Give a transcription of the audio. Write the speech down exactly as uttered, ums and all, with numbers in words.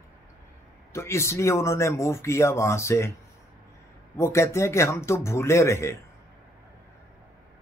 तो इसलिए उन्होंने मूव किया वहां से। वो कहते हैं कि हम तो भूले रहे।